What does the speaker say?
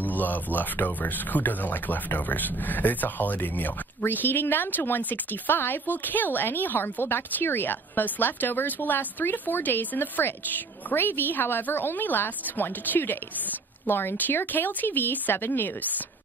Love leftovers. Who doesn't like leftovers? It's a holiday meal. Reheating them to 165 will kill any harmful bacteria. Most leftovers will last 3 to 4 days in the fridge. Gravy, however, only lasts 1 to 2 days. Lauren Tier, KLTV 7 News.